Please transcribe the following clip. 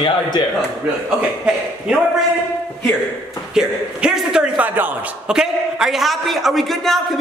I dare. Oh, really? Okay, hey, you know what, Brandon? Here's the $35, okay? Are you happy? Are we good now? Can we